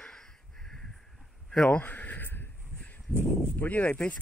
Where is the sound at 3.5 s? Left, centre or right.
Left.